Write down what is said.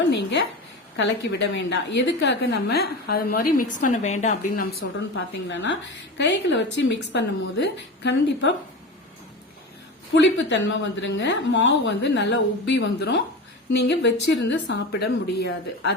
நீங்க கலக்கி விட வேண்டாம். எதுக்காக நம்ம அது மாதிரி மிக்ஸ் பண்ண வேண்டாம் அப்படின்னு நம்ம சொல்றோம்னு பாத்தீங்கன்னா, கைகளை வச்சு மிக்ஸ் பண்ணும்போது கண்டிப்பா புளிப்பு தன்மை வந்துருங்க. மாவு வந்து நல்லா உப்பி வந்துடும். நீங்க வச்சிருந்து சாப்பிட முடியாது.